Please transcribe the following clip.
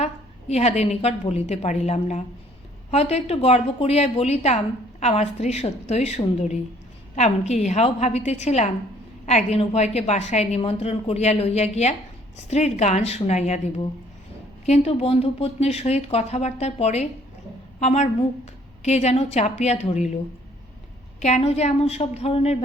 ইহাদের নিকট বলিতে পারিলাম না। হয়তো একটু গর্ব করিয়াই বলিতাম, আমার স্ত্রী সত্যই সুন্দরী। এমনকি ইহাও ভাবিতেছিলাম, একদিন উভয়কে বাসায় নিমন্ত্রণ করিয়া লইয়া গিয়া স্ত্রীর গান শুনাইয়া দিব। কিন্তু বন্ধুপত্নীর সহিত কথাবার্তার পরে আমার মুখ কে যেন চাপিয়া ধরিল। কেন যে এমন সব ধরনের।